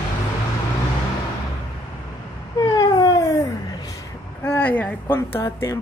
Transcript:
Ai, ai, quanto tá tempo?